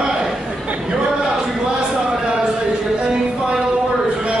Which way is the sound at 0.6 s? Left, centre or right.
Right.